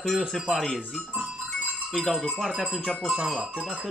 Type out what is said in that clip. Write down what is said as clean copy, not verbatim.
Dacă eu separ iezii, îi dau deoparte, atunci pot să am lapte. Dacă